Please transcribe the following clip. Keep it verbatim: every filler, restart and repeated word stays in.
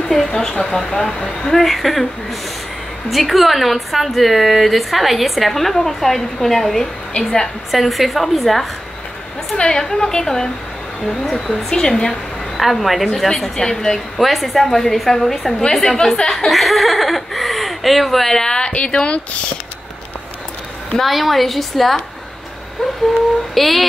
Putain, je t'entends pas en fait. Ouais. Du coup, on est en train de, de travailler. C'est la première fois qu'on travaille depuis qu'on est arrivé. Exact. Ça nous fait fort bizarre. Moi, ça m'avait un peu manqué quand même. N'importe quoi. Si, j'aime bien. Ah bon, elle aime bien ça. Les vlogs. Ouais, c'est ça, moi j'ai les favoris, ça me dégoûte un peu. Ouais, c'est pour ça. Et voilà. Et donc, Marion, elle est juste là. Coucou. Et